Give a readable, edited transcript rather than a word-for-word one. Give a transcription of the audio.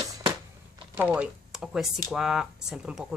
Poi ho questi qua, sempre un po'